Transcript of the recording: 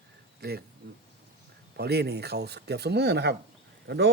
เลข พอลี่นี่เขาเกือบซุมื้อนะครับโด